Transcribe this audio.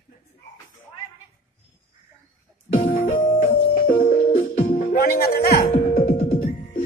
Running मात्र ल।